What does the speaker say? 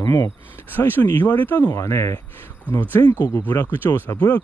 も、最初に言われたのがね、この全国部落調査、部落